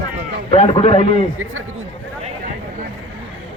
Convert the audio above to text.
Pant कुठे राहिली?